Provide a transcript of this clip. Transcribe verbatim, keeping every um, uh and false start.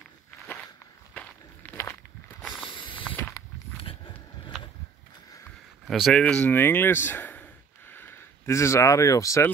I say this in English. This is Ari of Sel.